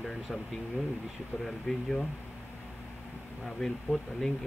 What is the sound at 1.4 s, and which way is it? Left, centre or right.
Speech, centre.